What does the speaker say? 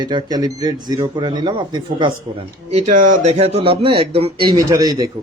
এটা calibrate zero করে নিলাম, আপনি ফোকাস করেন। এটা দেখায় তো লাভ নেই, একদম এই মিটারেই দেখুক।